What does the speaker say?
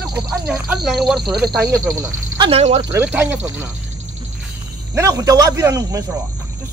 Hali n'an ye wari sɔrɔ, i bɛ taa ɲɛfɛ mun na? Hali n'an ye wari sɔrɔ, i bɛ taa ɲɛfɛ mun na? Ne kun tɛ 40 000 tun bɛ sɔrɔ wa?